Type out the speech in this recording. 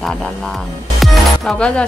ตาด้านล่าง เราก็จะ